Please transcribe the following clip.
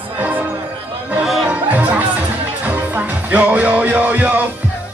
Yo, yo, yo, yo.